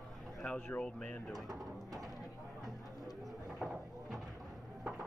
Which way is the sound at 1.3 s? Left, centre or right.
Right.